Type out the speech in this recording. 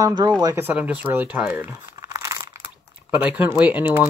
Droll, like I said, I'm just really tired. But I couldn't wait any longer.